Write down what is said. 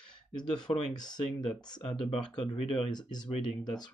Is the following thing that the barcode reader is reading. That's